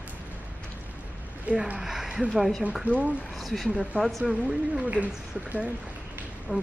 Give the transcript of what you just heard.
Ja, hier war ich am Klo, zwischen der Fahrt so, ui, dann ist es so klein. Und